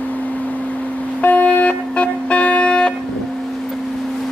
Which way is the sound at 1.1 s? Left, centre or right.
Left.